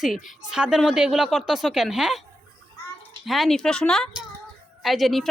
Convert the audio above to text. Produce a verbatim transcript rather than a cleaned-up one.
ছাদের মধ্যে এগুলো করতেছো কেন? হ্যাঁ হ্যাঁ নিফরা শোনা, এই যে নিফরা।